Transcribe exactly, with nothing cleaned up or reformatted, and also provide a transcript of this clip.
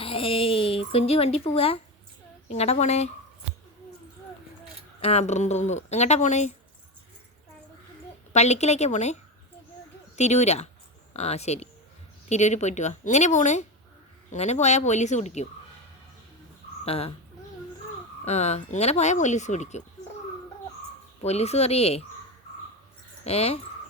ഏയ് കുഞ്ചു വണ്ടി പോവാ. എങ്ങട്ടാ പോണേ? ആ ബ്രും ബ്രും ബ്രും. എങ്ങട്ടാ പോണേ? പള്ളിക്കിലേക്കാ പോണേ? തിരൂരാ? ആ ശരി, തിരൂര് പോയിട്ട് വാ. ഇങ്ങനെ പോണ്? ഇങ്ങനെ പോയാൽ പോലീസ് പിടിക്കും. ആ ആ ഇങ്ങനെ പോയാൽ പോലീസ് പിടിക്കും. പോലീസ് പറയേ. ഏ.